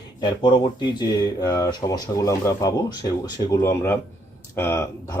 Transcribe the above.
এর পরবর্তী যে সমস্যাগুলো আমরা পাবো সেগুলো আমরা ধারা।